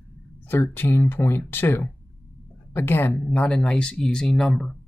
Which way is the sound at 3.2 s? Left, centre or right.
Left.